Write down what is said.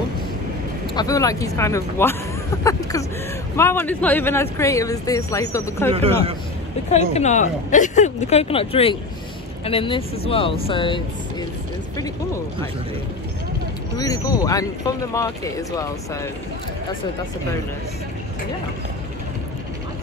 I feel like he's kind of wild because my one is not even as creative as this. Like he's got the coconut drink, and then this as well. So it's pretty cool actually. Really cool, and from the market as well. So that's a bonus. So, yeah.